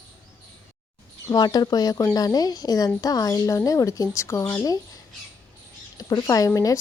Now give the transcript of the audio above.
Water పోయకుండానే ఇదంతా ఆయిల్లోనే ఉడికించుకోవాలి. ఇప్పుడు 5 మినిట్స్.